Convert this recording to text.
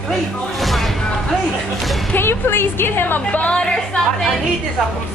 Please. Please. Can you please get him a bun or something? I need this. I'm